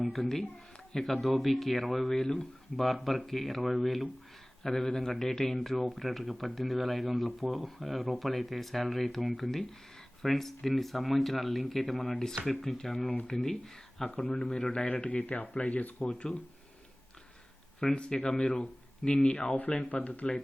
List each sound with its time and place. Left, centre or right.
0.1 s speech: centre
2.2 s speech: centre
2.7 s speech: centre
4.6 s speech: centre
5.5 s speech: centre
14.5 s speech: left
16.0 s speech: left
17.9 s speech: left
18.2 s speech: centre
18.4 s speech: left
20.1 s speech: left